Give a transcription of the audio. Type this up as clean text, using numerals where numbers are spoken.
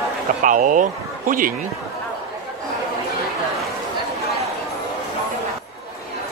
กระเป๋าผู้หญิง